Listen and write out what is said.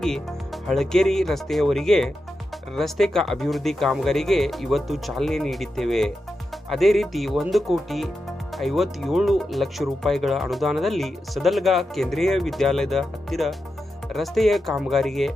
ಹಳಕೇರಿ ರಸ್ತೆಯವರೆಗೆ ರಸ್ತೆ ಅಭಿವೃದ್ಧಿ ಕಾಮಗಾರಿಗೆ ಇವತ್ತು ಚಾಲನೆ ನೀಡುತ್ತೇವೆ. ಅದೇ ರೀತಿ 1 ಕೋಟಿ 57 ಲಕ್ಷ ರೂಪಾಯಿಗಳ ಅನುದಾನದಲ್ಲಿ ಸದಲಗಾ ಕೇಂದ್ರೀಯ ವಿದ್ಯಾಲಯದ ಹತ್ತಿರ ರಸ್ತೆಯ ಕಾಮಗಾರಿಗೆ.